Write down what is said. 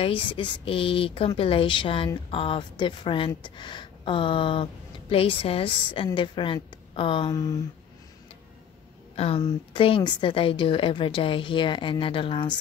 Guys, is a compilation of different places and different things that I do every day here in Netherlands.